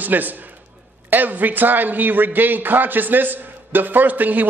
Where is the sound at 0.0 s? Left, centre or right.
Right.